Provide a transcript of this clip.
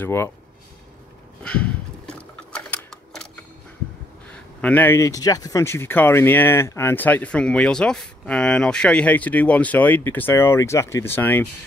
What? And now you need to jack the front of your car in the air and take the front wheels off. And I'll show you how to do one side because they are exactly the same.